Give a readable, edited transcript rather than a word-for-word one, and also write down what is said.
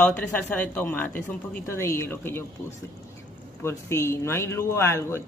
La otra es salsa de tomate, es un poquito de hielo que yo puse. Por si no hay luz o algo.